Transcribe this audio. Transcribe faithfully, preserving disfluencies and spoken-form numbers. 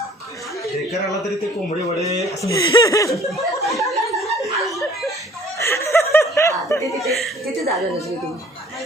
Decker आला तरी ते कोंबडे वडे असं म्हणतात. हा, तिथे तिथे तिथे जागा नसली तुम्ही.